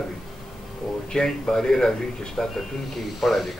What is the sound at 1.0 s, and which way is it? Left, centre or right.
Speech, centre.